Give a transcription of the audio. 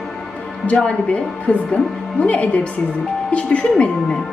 Calibe, kızgın, bu ne edepsizlik, hiç düşünmedin mi?